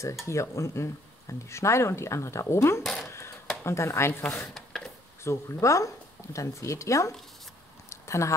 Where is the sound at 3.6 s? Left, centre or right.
Left.